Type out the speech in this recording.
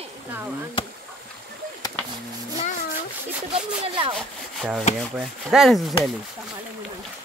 No. Y te como un helado. Está bien, pues. Dale, Suseli.